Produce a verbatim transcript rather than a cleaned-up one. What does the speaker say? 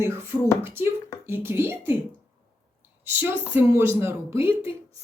Фруктів і квіти. Що з цим можна робити?